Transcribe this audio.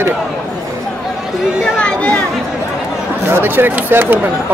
যারা দেখছেন একটু শেয়ার করবেন।